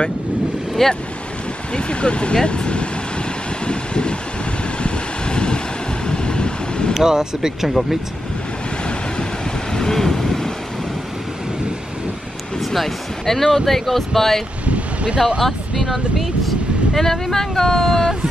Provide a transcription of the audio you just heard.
Yeah, difficult to get. Oh, that's a big chunk of meat. It's nice. And no day goes by without us being on the beach and having mangoes.